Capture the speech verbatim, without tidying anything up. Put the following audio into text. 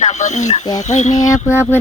อืมแจกไว้แน่เพื่อเพิ่น